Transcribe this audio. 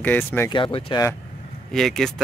कि इसमें क्या कुछ है, ये किस।